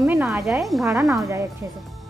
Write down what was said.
में ना आ जाए, गाढ़ा ना हो जाए अच्छे से।